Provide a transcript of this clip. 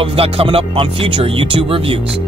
We've got coming up on future YouTube reviews.